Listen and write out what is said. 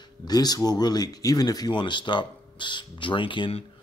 This will really, even if you want to stop drinking.